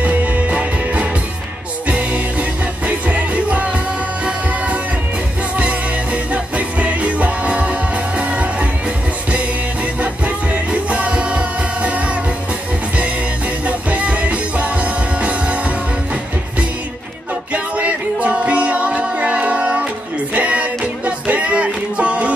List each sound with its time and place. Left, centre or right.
0.0 s music: right
6.3 s music: right
9.9 s music: right
13.7 s music: right
17.5 s music: right